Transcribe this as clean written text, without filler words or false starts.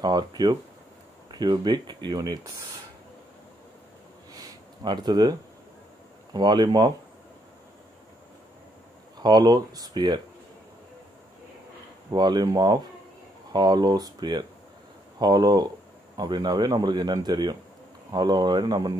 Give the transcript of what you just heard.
R cube cubic units. அடுத்தது volume of hollow sphere. Volume of hollow sphere. Hollow அப்படின்னாவே நம்மளுக்கு என்னன்னு தெரியும். ஹாலோ நம்ம.